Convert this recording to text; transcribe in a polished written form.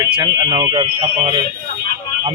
দেখছেন নওগাঁর সাপাহারের।